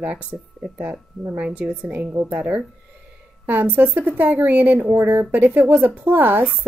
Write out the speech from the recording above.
X, if that reminds you it's an angle better. So it's the Pythagorean in order, but if it was a plus,